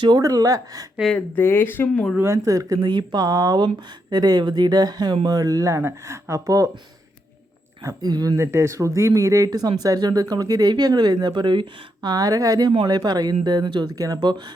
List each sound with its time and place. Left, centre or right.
0.2 s speech: right
1.4 s speech: left
2.2 s speech: right
2.8 s speech: right
8.0 s speech: right
8.4 s speech: right
12.0 s speech: right